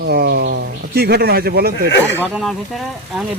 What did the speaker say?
কি ঘটনা হয়েছে বলেন তো একটু। ঘটনার ভিতরে এখন।